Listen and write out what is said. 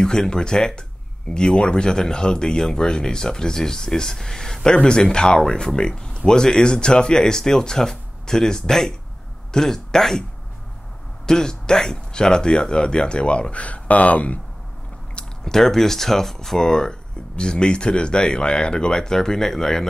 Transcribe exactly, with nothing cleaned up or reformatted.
You couldn't protect. You want to reach out there and hug the young version of yourself. It's just, it's therapy is empowering for me. Was it, is it tough? Yeah, it's still tough to this day. To this day. To this day. Shout out to uh, Deontay Wilder. Um, therapy is tough for just me to this day. Like, I got to go back to therapy next. Like, I